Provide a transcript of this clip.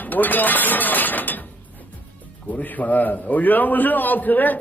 Ocağımızın... Konuşma ha. Ocağımızın altını.